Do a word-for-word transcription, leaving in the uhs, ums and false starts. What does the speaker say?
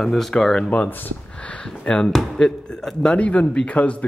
On this car in months. And it, not even because the